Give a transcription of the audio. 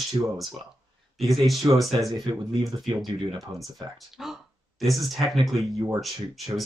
H2O as well, because H2O says if it would leave the field due to an opponent's effect. This is technically your chosen.